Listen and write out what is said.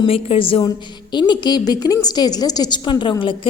Maker Zone. இன்றைக்கி beginning ஸ்டேஜில் stitch பண்ணுறவங்களுக்கு.